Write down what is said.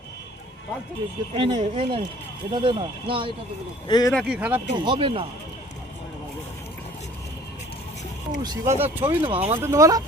এই নে, এই নে, এটা দে না। না, এটা দেবো না। এটা কি খারাপ কি? হবে না। ও শিবাদার ছবি নেবো, আমাদের নেবো না।